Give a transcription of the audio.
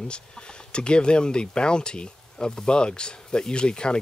To give them the bounty of the bugs that usually kind of